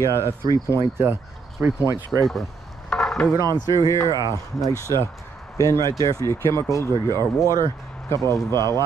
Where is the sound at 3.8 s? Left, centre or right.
Left.